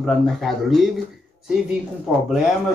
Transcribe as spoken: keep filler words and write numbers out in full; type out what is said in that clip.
Comprar no Mercado Livre, se vir com problema.